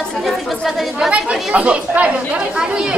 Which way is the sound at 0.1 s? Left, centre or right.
Centre.